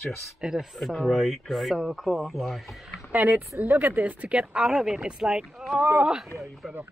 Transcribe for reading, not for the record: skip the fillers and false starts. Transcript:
Just It is a great, great so cool. life. And it's, look at this, to get out of it, it's like, oh. Yeah, you better.